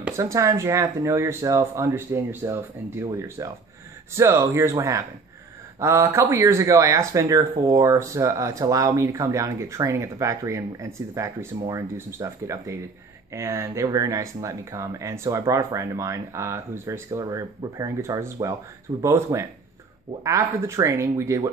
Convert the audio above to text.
Sometimes you have to know yourself, understand yourself, and deal with yourself. So here's what happened. A couple years ago, I asked Fender to allow me to come down and get training at the factory and see the factory some more and do some stuff, get updated. And they were very nice and let me come. And so I brought a friend of mine who's very skilled at repairing guitars as well. So we both went. Well, after the training, we did what